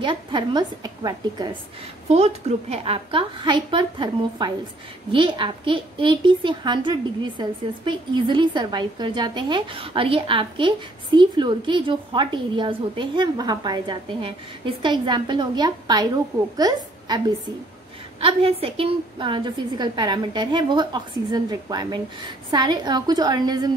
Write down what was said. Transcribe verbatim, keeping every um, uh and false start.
गया Thermus aquaticus. Fourth group है आपका हाइपर थर्मोफाइल्स। ये आपके अस्सी से सौ डिग्री सेल्सियस पे इजीली सर्वाइव कर जाते हैं और ये आपके सी फ्लोर के जो हॉट एरियाज होते हैं वहां पाए जाते हैं। इसका एग्जाम्पल हो गया पायरोकोकस एबिसी। अब है सेकंड जो फिजिकल पैरामीटर है वो है ऑक्सीजन रिक्वायरमेंट। सारे कुछ ऑर्गेनिज्म।